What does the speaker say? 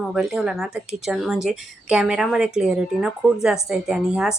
Mobile ठेवला ना तर किचन म्हणजे कॅमेरामध्ये क्लिअरिटी ना खूप जास्त येते. आणि ह्या.